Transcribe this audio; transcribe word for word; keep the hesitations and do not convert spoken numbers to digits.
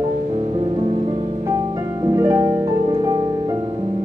(no speech)